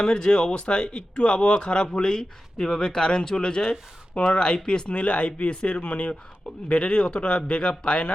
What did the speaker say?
যে অবস্থায় একটু আবহাওয়া খারাপ হলেই যেভাবে কারেন্ট চলে যায়, ওনারা আইপিএস নিলে আইপিএসের মানে ব্যাটারি অতটা ব্যাকআপ পায় না।